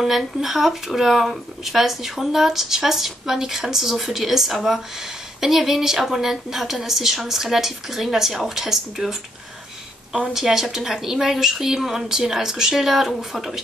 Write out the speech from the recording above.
Abonnenten habt oder ich weiß nicht, 100, ich weiß nicht, wann die Grenze so für die ist, aber wenn ihr wenig Abonnenten habt, dann ist die Chance relativ gering, dass ihr auch testen dürft. Und ja, ich habe dann halt eine E-Mail geschrieben und denen alles geschildert und gefragt, ob ich